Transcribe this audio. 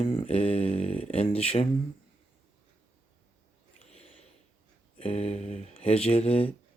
Endişem HCl.